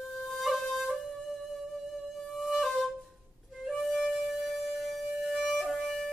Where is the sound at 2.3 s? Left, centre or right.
Centre.